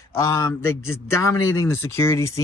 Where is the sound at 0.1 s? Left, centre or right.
Centre.